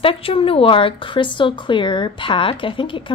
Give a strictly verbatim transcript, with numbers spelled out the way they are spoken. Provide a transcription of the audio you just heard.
Spectrum Noir Crystal Clear Pack. I think it comes